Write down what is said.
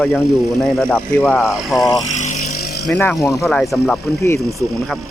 ก็ยังอยู่ในระดับที่ว่าพอ ไม่น่าห่วงเท่าไหร่สำหรับพื้นที่สูงๆนะครับ